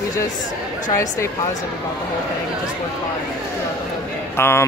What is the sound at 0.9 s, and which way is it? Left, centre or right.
Speech, left.